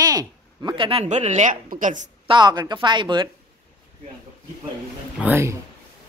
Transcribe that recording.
มันก็นั่นเบิดแล้ว มันก็ต่อกันกับไฟเบิด เครื่องก็ปิดไว้อยู่นั่น เฮ้ย